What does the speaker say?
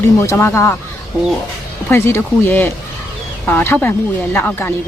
ဒီမိုကျမကဟိုအဖွဲ့အစည်းတစ်ခုရဲ့ထောက်ပံ့မှုရဲ့လက်အောက်ကနေ။